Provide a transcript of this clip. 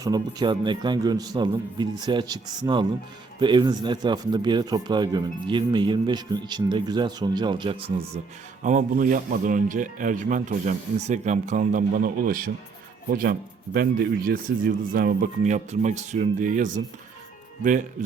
Sonra bu kağıdın ekran görüntüsünü alın, bilgisayar çıktısını alın ve evinizin etrafında bir yere toprağa gömün. 20-25 gün içinde güzel sonucu alacaksınızdır. Ama bunu yapmadan önce Ercüment Hocam Instagram kanalından bana ulaşın. Hocam ben de ücretsiz yıldızname bakımı yaptırmak istiyorum diye yazın ve